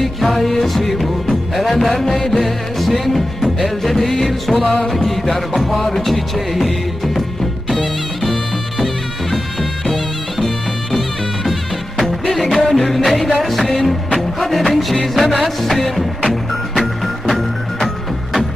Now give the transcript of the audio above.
Hikayesi bu, erenler neylesin? Elde değil solar gider bahar çiçeği. Deli gönül neylersin, kaderin çizemezsin.